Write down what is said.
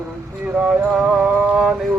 रायाने.